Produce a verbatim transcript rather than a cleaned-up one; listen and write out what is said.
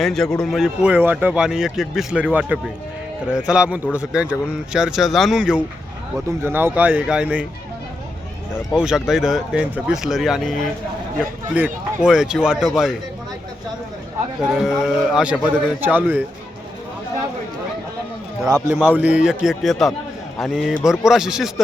यांच्याकडून म्हणजे पोहे वाटप आणि एक एक बिसलरी वाटप आहे. तर चला, आपण थोडंसं त्यांच्याकडून चर्चा जाणून घेऊ व तुमचं नाव काय आहे, काय नाही. तर पाहू शकता, इथं त्यांचं बिसलरी आणि एक प्लेट पोह्याची वाटप आहे. तर अं, अशा पद्धतीने चालू आहे. तर आपले माऊली एक एक येतात आणि भरपूर अशी शिस्त.